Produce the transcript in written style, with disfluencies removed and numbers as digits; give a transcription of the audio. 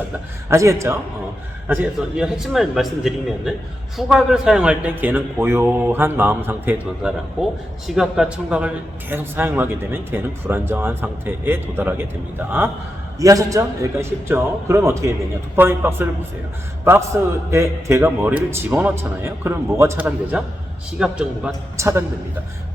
아시겠죠? 아시겠죠? 이 핵심만 말씀드리면은 후각을 사용할 때 개는 고요한 마음 상태에 도달하고 시각과 청각을 계속 사용하게 되면 개는 불안정한 상태에 도달하게 됩니다. 이해하셨죠? 여기까지 쉽죠? 그러면 어떻게 해야 되냐? 도파민 박스를 보세요. 박스에 개가 머리를 집어넣잖아요. 그러면 뭐가 차단되죠? 시각 정보가 차단됩니다.